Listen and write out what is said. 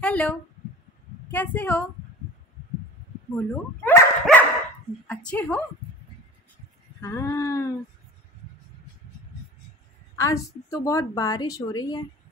Hello, कैसे हो? बोलो, अच्छे हो? हाँ, आज तो बहुत बारिश हो रही है।